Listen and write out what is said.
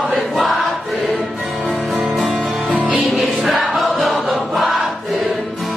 Wypłaty i mieć prawo do dopłaty.